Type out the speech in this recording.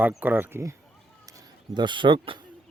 ভাগ করা আর কি। দর্শক।